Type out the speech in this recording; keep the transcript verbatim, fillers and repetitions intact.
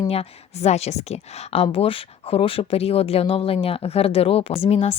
Зачіски, або ж хороший період для оновлення гардеробу, зміна.